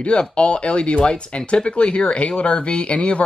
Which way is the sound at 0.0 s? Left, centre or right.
Left.